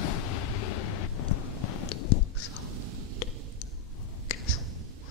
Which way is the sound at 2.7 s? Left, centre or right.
Right.